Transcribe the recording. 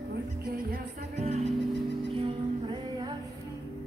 Porque ya sabrá que el hombre al fin.